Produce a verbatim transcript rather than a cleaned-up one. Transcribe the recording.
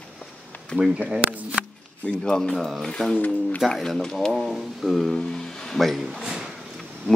Mình sẽ bình thường ở trang trại là nó có từ bảy.